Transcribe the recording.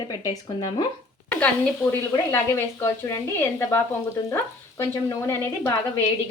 పెట్టేసుకుందాము. ఇంకా అన్ని పూరీలు కూడా ఇలాగే వేసుకోవాలి. చూడండి ఎంత బాగా పొంగుతుందో. కొంచెం నూనె అనేది బాగా వేడిగా.